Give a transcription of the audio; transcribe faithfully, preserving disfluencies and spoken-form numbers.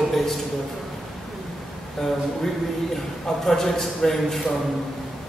Base to work from. Um, we, we, you know, our projects range from